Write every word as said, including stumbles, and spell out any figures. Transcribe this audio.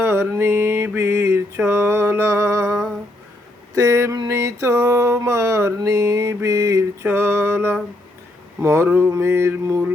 নিবিড় চলা, তেমনি তোমার নিবিড় চলা, মরমের মূল।